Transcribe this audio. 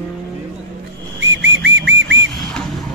(no speech)